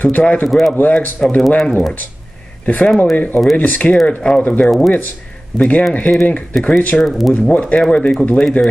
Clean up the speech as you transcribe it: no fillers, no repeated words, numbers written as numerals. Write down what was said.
to try to grab legs of the landlords. The family, already scared out of their wits, began hitting the creature with whatever they could lay their